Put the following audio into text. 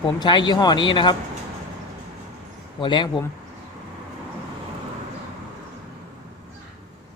ผมใช้ยี่ห้อนี้นะครับ หัวแรงผม